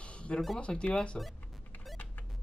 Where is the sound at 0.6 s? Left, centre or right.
Left.